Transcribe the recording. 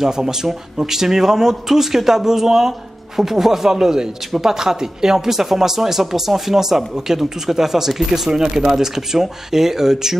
La formation. Donc, je t'ai mis vraiment tout ce que tu as besoin pour pouvoir faire de l'oseille. Tu peux pas te rater. Et en plus, la formation est 100% finançable. Ok, donc tout ce que tu as à faire, c'est cliquer sur le lien qui est dans la description et tu